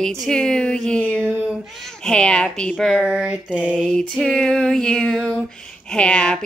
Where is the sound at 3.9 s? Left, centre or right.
Centre.